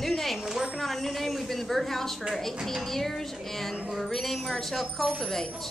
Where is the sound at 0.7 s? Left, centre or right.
Centre.